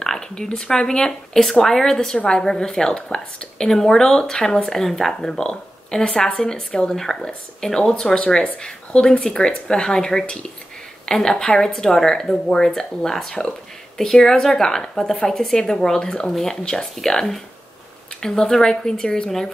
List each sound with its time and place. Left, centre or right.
0.0 s a woman's voice: centre